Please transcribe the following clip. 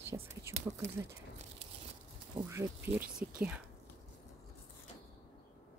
Сейчас хочу показать уже персики.